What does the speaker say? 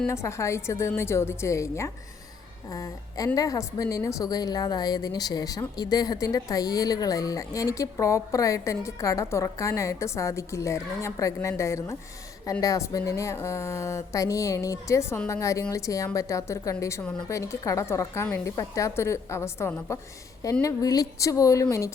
എന്നെ സഹായിച്ചതെന്ന് ചോദിച്ചു കഴിഞ്ഞാൽ, എന്റെ ഹസ്ബൻഡിന് സുഖമില്ലാതായതിന് ശേഷം ഇദ്ദേഹത്തിന്റെ തയ്യലുകളെല്ലാം എനിക്ക് പ്രോപ്പറായിട്ട് എനിക്ക് കട തുറക്കാനായിട്ട് സാധിക്കില്ലായിരുന്നു. ഞാൻ പ്രഗ്നന്റായിരുന്നു. എന്റെ ഹസ്ബൻഡിന് തനിയെ എണീറ്റ് സ്വന്തം കാര്യങ്ങൾ ചെയ്യാൻ പറ്റാത്തൊരു കണ്ടീഷൻ വന്നപ്പോൾ എനിക്ക് കട തുറക്കാൻ വേണ്ടി പറ്റാത്തൊരു അവസ്ഥ വന്നപ്പോൾ എന്നെ വിളിച്ചു പോലും എനിക്ക്.